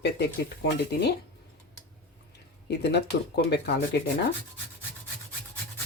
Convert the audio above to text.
ತೆಗೆದಿಟ್ಕೊಂಡಿದ್ದೀನಿ. ಇದನ್ನು ತುರ್ಕೊಬೇಕು ಆಲೂಗೆಡ್ಡೆನ.